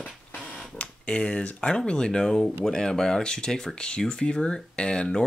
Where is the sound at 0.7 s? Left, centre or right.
Centre.